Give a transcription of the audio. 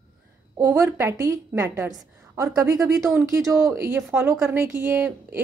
Over petty matters. और कभी कभी तो उनकी जो ये फॉलो करने की ये